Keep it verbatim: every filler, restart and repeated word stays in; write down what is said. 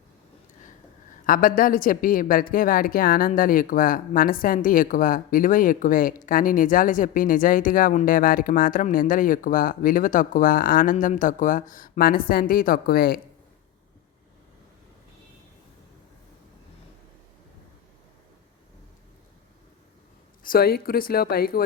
అబద్ధాలు చెప్పి బ్రతికేవాడికే ఆనందాలు ఎక్కువ, మనశ్శాంతి ఎక్కువ, విలువ ఎక్కువే. కానీ నిజాలు చెప్పి నిజాయితీగా ఉండేవారికి మాత్రం నిందలు ఎక్కువ, విలువ తక్కువ, ఆనందం తక్కువ, మనశ్శాంతి తక్కువే. స్వయంకృషిలో పైకి.